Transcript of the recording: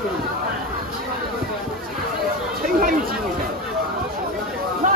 称上有几钱？